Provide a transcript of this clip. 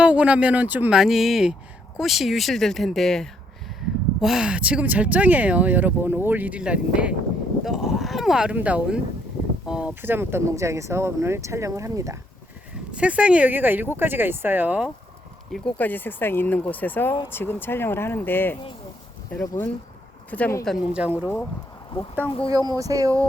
오고 나면은 좀 많이 꽃이 유실될 텐데, 와, 지금 절정이에요 여러분. 5월 1일 날인데 너무 아름다운 부자목단 농장에서 오늘 촬영을 합니다. 색상이 여기가 7가지가 있어요. 7가지 색상이 있는 곳에서 지금 촬영을 하는데, 여러분 부자목단 농장으로 목단 구경 오세요.